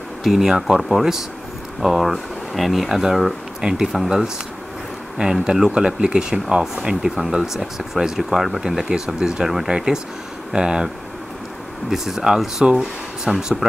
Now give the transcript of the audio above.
Tinea corporis or any other antifungals, and the local application of antifungals etc. is required. But in the case of this dermatitis, this is also some